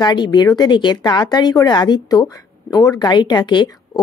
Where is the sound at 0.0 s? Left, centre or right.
Centre.